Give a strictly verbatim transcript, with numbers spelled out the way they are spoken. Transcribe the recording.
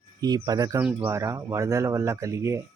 ఈ పథకం ద్వారా వరదల వల్ల కలిగే.